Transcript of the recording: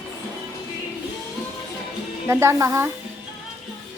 Dandaan ma ha?